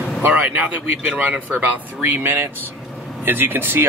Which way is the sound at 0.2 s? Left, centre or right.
Centre.